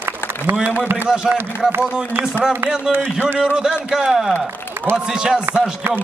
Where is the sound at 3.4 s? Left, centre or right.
Centre.